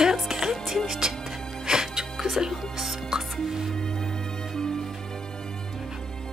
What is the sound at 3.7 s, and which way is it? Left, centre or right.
Music, left.